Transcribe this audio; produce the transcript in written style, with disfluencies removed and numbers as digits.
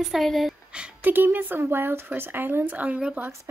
Started. The game is Wild Horse Islands on Roblox.